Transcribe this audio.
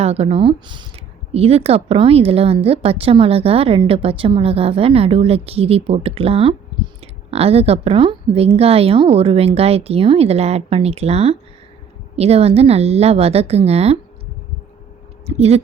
ஆகணும். இதுக்கப்புறம் இதில் வந்து பச்சை மிளகா 2 பச்சை மிளகாவை நடுவில் கீறி போட்டுக்கலாம். அதுக்கப்புறம் வெங்காயம் ஒரு வெங்காயத்தையும் இதில் ஆட் பண்ணிக்கலாம். இதை வந்து நல்லா வதக்குங்க. இது.